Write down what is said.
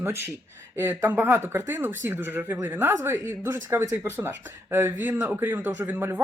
Вночі. Там багато картин, у всіх дуже жартівливі назви, і дуже цікавий цей персонаж. Він, окрім того, що він малював,